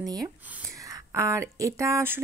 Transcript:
নিয়ে। আর এটা আসলে।